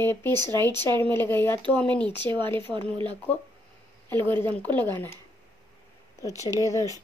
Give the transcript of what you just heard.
Piece right side में लगेगा तो हमें नीचे वाले फार्मूला को, एल्गोरिदम को लगाना है। तो चलिए दोस्तों।